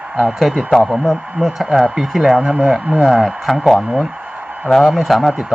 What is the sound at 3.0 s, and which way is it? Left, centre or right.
A man's voice, centre.